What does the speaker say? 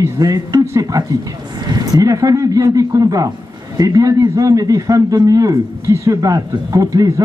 Toutes ces pratiques. Il a fallu bien des combats et bien des hommes et des femmes de mieux qui se battent contre les